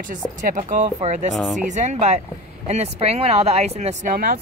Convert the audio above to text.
Which is typical for this season, but in the spring when all the ice and the snow melts,